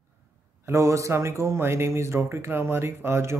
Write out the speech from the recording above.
Hello, अस्सलाम वालेकुम। My name is Doctor Ikram Arif. आज जो